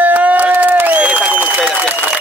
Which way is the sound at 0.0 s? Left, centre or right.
Right.